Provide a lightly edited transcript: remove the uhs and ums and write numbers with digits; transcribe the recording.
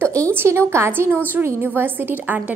তো এই ছিল কাজী নজরুল ইউনিভার্সিটির আন্ডারে।